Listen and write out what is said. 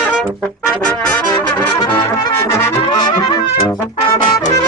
(no speech)